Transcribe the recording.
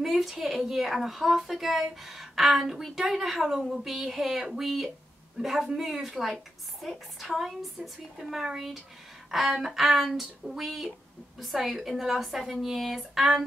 Moved here a year and a half ago, and we don't know how long we'll be here. We have moved like 6 times since we've been married, and so in the last 7 years, and